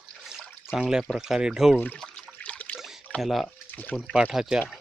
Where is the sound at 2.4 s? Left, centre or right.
Left.